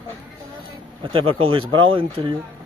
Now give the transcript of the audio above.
А тебе колись брали інтерв'ю?